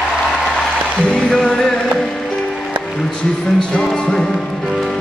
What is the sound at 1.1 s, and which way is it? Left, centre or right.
Music, centre.